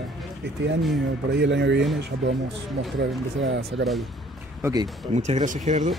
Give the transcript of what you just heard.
Este año, por ahí el año que viene, ya podamos mostrar, empezar a sacar algo. Ok, muchas gracias, Gerardo.